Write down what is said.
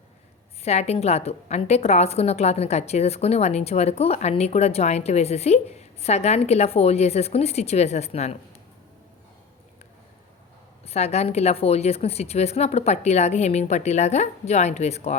Satin cloth అంటే క్రాస్కున్న క్లాత్ని cut చేసేసుకుని 1 ఇంచ్ వరకు అన్నీ కూడా జాయింట్లు వేసేసి సగానికి ఇలా ఫోల్డ్ చేసేసుకుని స్టిచ్ వేసేస్తున్నాను. సగానికి ఇలా ఫోల్డ్ చేసుకుని స్టిచ్ వేసుకుని అప్పుడు పట్టీలాగా హెమ్మింగ్ పట్టీలాగా జాయింట్ వేసుకోవాలి.